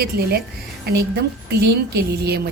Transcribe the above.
घेतलेले आहेत आणि एकदम क्लीन केलेली आहे.